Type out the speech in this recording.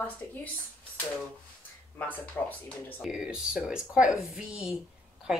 Plastic use, so massive props even just use. So it's quite a V kind.